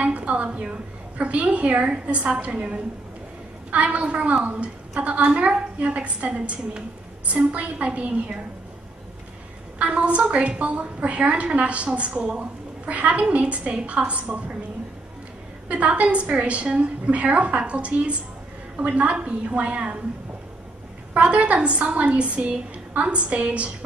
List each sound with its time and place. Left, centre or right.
0.0 s a woman's voice: right
9.8 s a woman's voice: right
15.7 s a woman's voice: right
21.2 s a woman's voice: right